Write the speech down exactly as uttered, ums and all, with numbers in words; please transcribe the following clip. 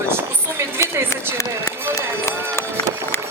У сумі дві тисячі гривень. Молодець.